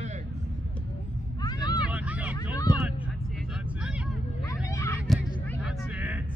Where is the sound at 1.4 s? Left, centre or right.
Centre.